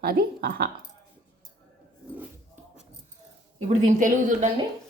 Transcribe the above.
అది అహ. ఇప్పుడు దీని తెలుగు చూడండి.